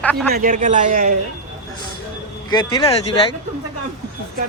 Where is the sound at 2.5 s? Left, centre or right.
Centre.